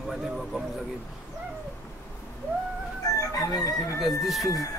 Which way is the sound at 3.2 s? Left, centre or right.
Left.